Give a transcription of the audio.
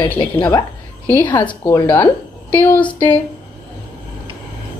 ଏଠି ଲେଖିନେବା, "He has cold on Tuesday."